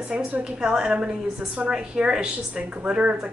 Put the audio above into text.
Same Smoky palette, and I'm going to use this one right here. It's just a glitter. It's like